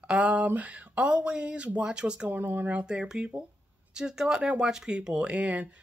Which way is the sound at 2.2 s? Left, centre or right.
Right.